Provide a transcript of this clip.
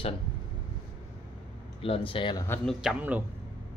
Lên xe là hết nước chấm luôn.